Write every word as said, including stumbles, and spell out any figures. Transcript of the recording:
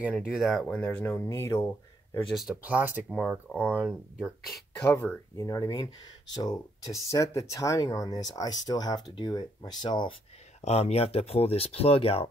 You're gonna do that when there's no needle? There's just a plastic mark on your cover, you know what I mean? So to set the timing on this, I still have to do it myself. Um, you have to pull this plug out.